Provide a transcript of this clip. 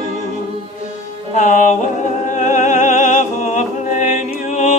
However plain you